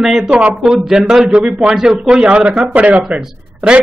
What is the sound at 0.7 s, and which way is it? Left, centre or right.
Speech, centre.